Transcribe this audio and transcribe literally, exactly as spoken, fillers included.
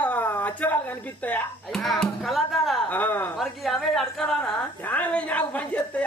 అక్షరాలు కనిపిస్తాయా? అయ్యో కళాకార, ఆ. మనకి అవే అడకరానా? యాభై నాకు పని చేస్తాయా?